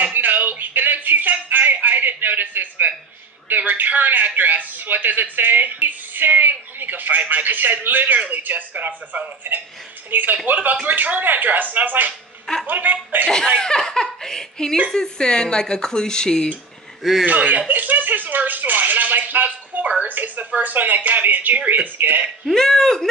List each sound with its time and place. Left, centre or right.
0.0 s a sound: right
3.4 s a man's voice: right
13.6 s giggle: centre
15.0 s speech: left
17.0 s speech: centre
17.3 s a sound: right
20.0 s a man's voice: right
22.5 s speech: centre